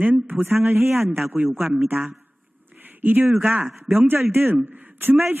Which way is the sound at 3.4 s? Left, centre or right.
Right.